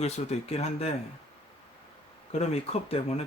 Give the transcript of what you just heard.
수도 있긴 한데, 그럼 이 컵 때문에.